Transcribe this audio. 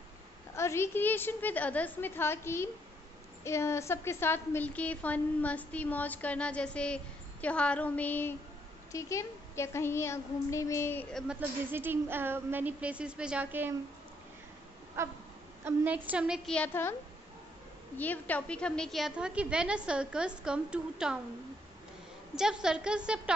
और recreation with others में था कि सबके साथ मिलके फ़न, मस्ती, मौज करना, जैसे त्योहारों में, ठीक है, या कहीं घूमने में, मतलब visiting many places पे जाके। अब नेक्स्ट हमने किया था, ये टॉपिक हमने किया था कि when a circus come to town, जब सर्कस